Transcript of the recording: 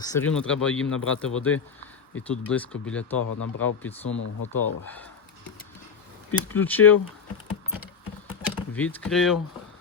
Все рівно треба їм набрати води. І тут близько біля того набрав, підсунув, готово. Підключив, відкрив.